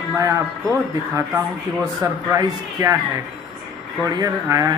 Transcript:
मैं आपको दिखाता हूँ कि वो सरप्राइज़ क्या है। कोरियर आया।